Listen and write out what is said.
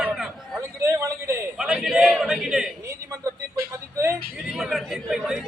வழங்கிடே, வழங்கிடே. வழங்கிடே, வழங்கிடே. நீதிமன்ற தீர்ப்பை மதித்து. நீதிமன்ற தீர்ப்பை.